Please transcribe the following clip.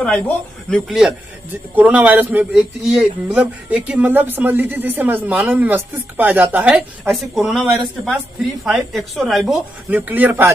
Ribo nuclear. Corona virus में एक ये मतलब एक ही मतलब समझ लीजिए जैसे मानव में मस्तिष्क पाया जाता है, ऐसे कोरोना वायरस के पास 3,5 एक्सो राइबो न्यूक्लियर पाया।